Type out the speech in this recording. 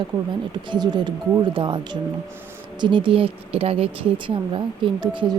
করবেন একটু খেজুরের গুড় দেওয়ার জন্য। চিনি দিয়ে এর আগে খেয়েছি আমরা, কিন্তু খেজুর।